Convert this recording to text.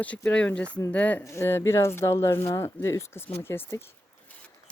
Yaklaşık bir ay öncesinde biraz dallarını ve üst kısmını kestik.